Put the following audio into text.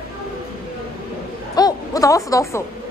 나왔어, 나왔어.